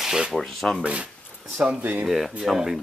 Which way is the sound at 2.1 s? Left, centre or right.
Centre.